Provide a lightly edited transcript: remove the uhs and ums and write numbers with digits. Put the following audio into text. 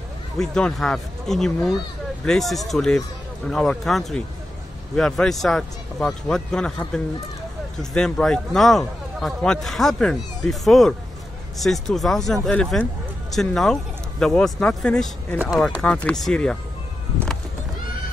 We don't have any more places to live in our country. We are very sad about what's gonna happen to them right now, but what happened before. Since 2011 till now, the war's not finished in our country, Syria.